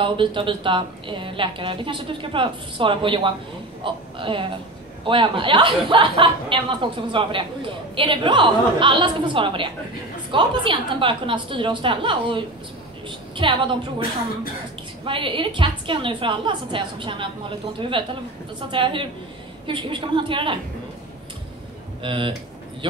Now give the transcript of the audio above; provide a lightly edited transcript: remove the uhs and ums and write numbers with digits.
Och byta och byta läkare? Det kanske du ska svara på, Johan. Och Emma. Ja, Emma ska också få svara på det. Är det bra? Alla ska få svara på det. Ska patienten bara kunna styra och ställa och kräva de prover som... Är det CAT-scan nu för alla så att säga som känner att de har lite ont i huvudet? Eller så att säga, hur ska man hantera det där?